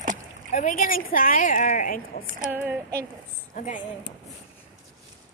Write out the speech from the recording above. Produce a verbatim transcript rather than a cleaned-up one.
Are we getting thigh or ankles? Uh, ankles. Okay, ankles.